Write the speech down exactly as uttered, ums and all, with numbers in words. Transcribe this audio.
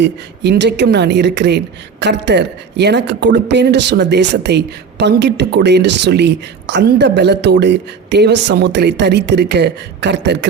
இன்றைக்கும் நான் இருக்கிறேன். கர்த்தர் எனக்கு கொடுப்பேன் என்று சொன்ன தேசத்தை பங்கிட்டு கொடு என்று சொல்லி அந்த பலத்தோடு தேவ சமூகத்திலே தரித்திருக்க கர்த்தர்.